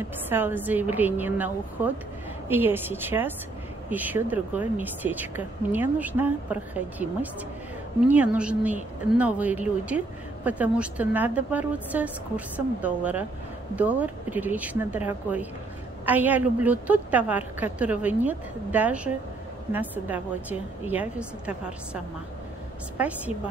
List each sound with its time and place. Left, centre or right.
0.3 s a woman's voice: centre